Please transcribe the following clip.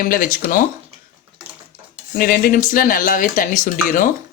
வச்சுக்கணும். இன்னும் 2 நிமிஷத்தில் நல்லாவே தண்ணி சுண்டிடும்.